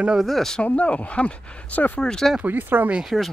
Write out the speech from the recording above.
Know this. Well, no. So for example, you throw me, here's